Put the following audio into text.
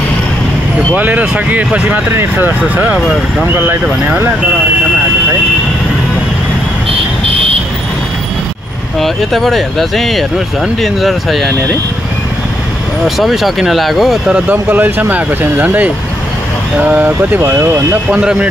त्यो बलेर सकिएपछि मात्रै निप्छ जस्तो छ। अब दमकललाई त भने होला, तर अहिलेसम्म आएको छैन। यताबाट हेर्दा चाहिँ हेर्नुहोस् झन् डेन्जर छ यहाँनिर। सबै सकिन लाग्यो तर दमकल अहिलेसम्म आएको छैन। झन्डै कति भयो भन्दा 15 मिनट।